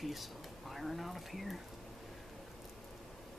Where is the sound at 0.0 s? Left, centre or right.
Centre.